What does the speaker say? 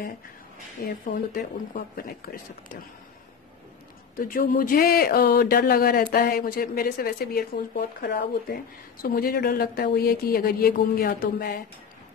Earphone होते हैं, उनको आप कनेक्ट कर सकते हो। तो जो मुझे डर लगा रहता है, मुझे मेरे से वैसे भी ईयरफोन्स बहुत ख़राब होते हैं, सो मुझे जो डर लगता है वो ये कि अगर ये गुम गया तो मैं।